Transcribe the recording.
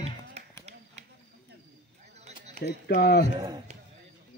Shekhar.